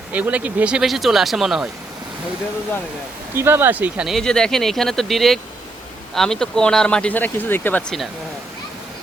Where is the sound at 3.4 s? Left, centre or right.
Right.